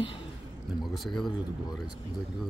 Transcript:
Не мога сега да ви отговоря. Искам да